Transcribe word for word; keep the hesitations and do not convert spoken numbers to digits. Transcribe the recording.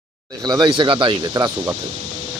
ეხლა და ისე გადაიღეთ რა სულ გათები.